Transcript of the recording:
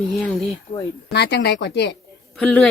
มีแห้งดิ กล้วย นาจังใดกว่าเจ๊ เพิ่นเลื่อย